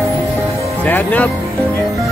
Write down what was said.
It's adding up.